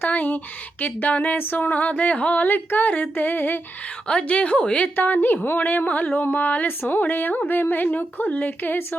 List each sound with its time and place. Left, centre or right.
0.0 s speech: left
4.0 s a woman's voice: left
4.9 s speech: left